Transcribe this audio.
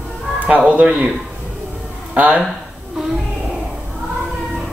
How old are you? I'm.